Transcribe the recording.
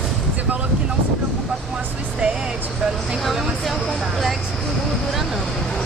Você falou que não se preocupa com a sua estética, não tem problema. Não tenho complexo com gordura, não.